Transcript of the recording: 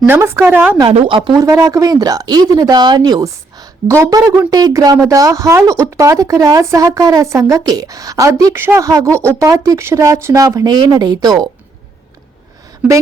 ನಮಸ್ಕಾರ, ನಾನು ಅಪೂರ್ವ ರಾಘವೇಂದ್ರ. ಈ ದಿನದ ನ್ಯೂಸ್: ಗೊಬ್ಬರಗುಂಟೆ ಗ್ರಾಮದ ಹಾಲು ಉತ್ಪಾದಕರ ಸಹಕಾರ ಸಂಘಕ್ಕೆ ಅಧ್ಯಕ್ಷ ಹಾಗೂ ಉಪಾಧ್ಯಕ್ಷರ ಚುನಾವಣೆ ನಡೆಯಿತು.